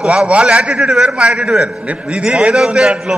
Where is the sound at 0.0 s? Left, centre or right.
Centre.